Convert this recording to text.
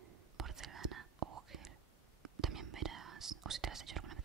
Porcelana o gel. También verás, o si te la has hecho alguna vez.